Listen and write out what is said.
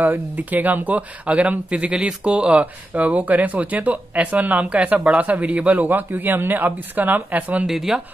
दिखेगा हमको। अगर हम फिजिकली इसको वो करें, सोचें, तो S1 नाम का ऐसा बड़ा सा वेरिएबल होगा, क्योंकि हमने अब इसका नाम S1 दे दिया।